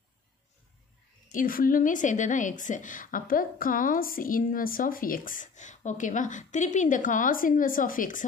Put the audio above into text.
இது ஃபுல்லுமே சேர்ந்தது தான் எக்ஸு. அப்போ cos inverse of X, ஓகேவா? திருப்பி இந்த cos inverse of X.